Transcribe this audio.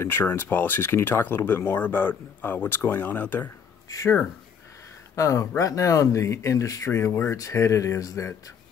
Insurance policies. Can you talk a little bit more about what's going on out there? Sure. Right now in the industry, where it's headed is that